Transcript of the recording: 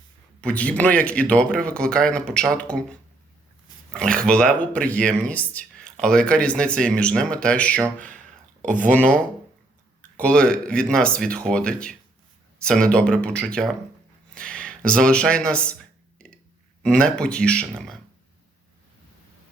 Подібно, як і добре, викликає на початку хвилеву приємність, але яка різниця є між ними? Те, що воно, коли від нас відходить, це недобре почуття, залишає нас непотішеними.